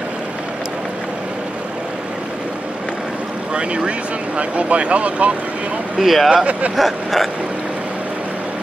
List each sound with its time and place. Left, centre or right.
3.5 s speech: right
5.9 s speech: centre